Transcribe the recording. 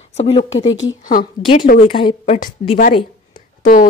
सभी लोग कहते हैं कि हाँ, गेट लोहे का है बट दीवारें तो।